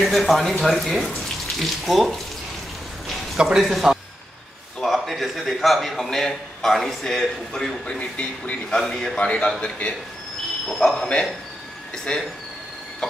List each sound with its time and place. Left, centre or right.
0.0 s a man's voice: centre
3.3 s a man's voice: centre
7.8 s a man's voice: left
10.7 s a man's voice: centre